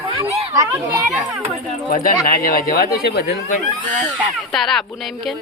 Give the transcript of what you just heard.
બધા ના જવા, જવાતું છે બધાને કોઈ. તારા આબુ ના એમ કે.